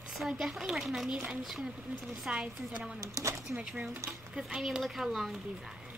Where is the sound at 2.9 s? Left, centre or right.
Right.